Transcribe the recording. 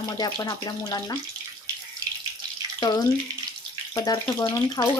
मध्ये आपण आपल्या मुलांना तळून पदार्थ बनवून खाऊ.